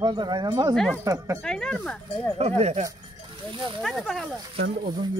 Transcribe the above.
Fazla kaynamaz mı? Kaynar mı? Tabii. Hadi bakalım. Sen de odun.